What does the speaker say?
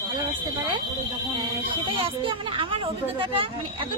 ভালোবাসতে পারে। সেটাই আজকে মানে আমার অভিজ্ঞতাটা মানে এত।